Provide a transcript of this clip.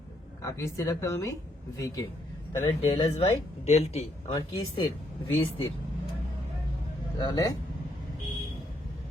কাকে স্থির রাখলাম আমি? V K. তাহলে del S by del T আমার কি স্থির? ভি স্থির। তাহলে।